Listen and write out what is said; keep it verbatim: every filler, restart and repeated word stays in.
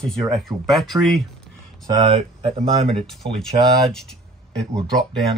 This is your actual battery. So at the moment it's fully charged. It will drop down.